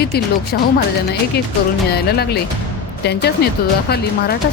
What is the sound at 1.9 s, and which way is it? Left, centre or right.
Speech, left.